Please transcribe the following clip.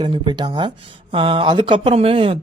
கிளம்பி போயிட்டாங்க. அதுக்கப்புறமே.